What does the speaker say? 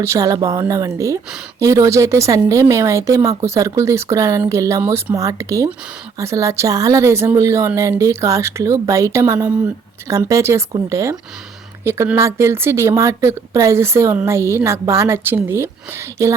చాలా బాగున్నామండి. ఈ రోజైతే సండే, మేమైతే మాకు సరుకులు తీసుకురావడానికి వెళ్ళాము స్మార్ట్కి. అసలు చాలా రీజనబుల్గా ఉన్నాయండి కాస్ట్లు బయట మనం కంపేర్ చేసుకుంటే. ఇక్కడ నాకు తెలిసి డిమార్ట్ ప్రైజెసే ఉన్నాయి. నాకు బాగా నచ్చింది. ఇలా.